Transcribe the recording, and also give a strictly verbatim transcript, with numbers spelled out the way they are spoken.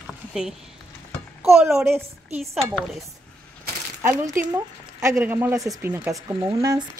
De colores y sabores. Al último agregamos las espinacas, como unas.